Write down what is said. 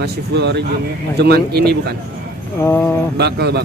Masih full origin. Cuman ini bukan. Buckle.